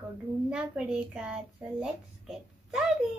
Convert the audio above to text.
को ढूंढना पड़ेगा। So let's get started.